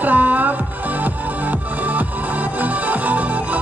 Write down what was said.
ครับ